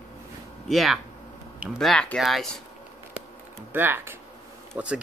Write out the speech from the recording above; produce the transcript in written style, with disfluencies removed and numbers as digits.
Yeah, I'm back, guys. I'm back. Once again.